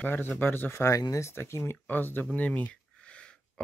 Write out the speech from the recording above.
Bardzo, bardzo fajny, z takimi ozdobnymi.